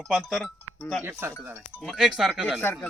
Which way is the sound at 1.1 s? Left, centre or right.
Right.